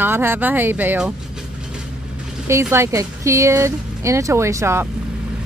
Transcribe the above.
Not have a hay bale. He's like a kid in a toy shop.